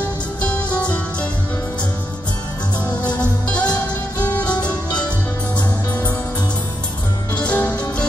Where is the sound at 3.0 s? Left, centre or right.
Left.